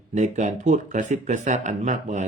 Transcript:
ในการพูดกระซิบกระซาบอันมากมาย